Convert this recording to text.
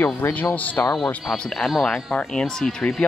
The original Star Wars Pops with Admiral Ackbar and C-3PO.